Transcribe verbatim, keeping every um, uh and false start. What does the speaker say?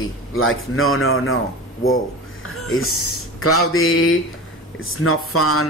Like, no, no, no, whoa, it's cloudy, it's not fun.